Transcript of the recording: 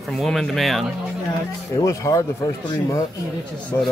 From woman to man. It was hard the first 3 months, but.